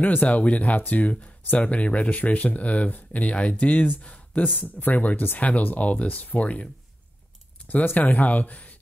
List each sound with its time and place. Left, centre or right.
0.0 s speech: left